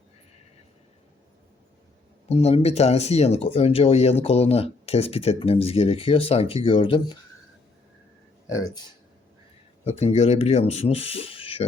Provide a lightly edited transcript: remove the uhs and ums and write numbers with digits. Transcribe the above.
Bunların bir tanesi yanık. Önce o yanık olanı tespit etmemiz gerekiyor. Sanki gördüm. Evet. Bakın, görebiliyor musunuz? Şöyle.